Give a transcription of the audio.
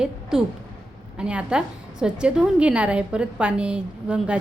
तूप आणि आता स्वच्छ धुवून घेणार आहे. परत पाणी गंगा.